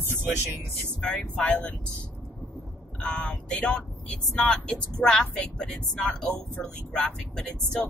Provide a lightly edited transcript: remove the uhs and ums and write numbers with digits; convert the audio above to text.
Squishings. It's very violent. They don't, it's not, it's graphic, but it's not overly graphic, but it's still